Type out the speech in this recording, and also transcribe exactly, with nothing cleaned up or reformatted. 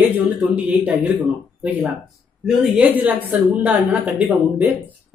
Age வந்து twenty எயிட்டாக இருக்கணும், ஓகேங்களா? இது வந்து ஏஜ் ரிலாக்ஸேஷன் உண்டா என்னன்னா கண்டிப்பாக உண்டு.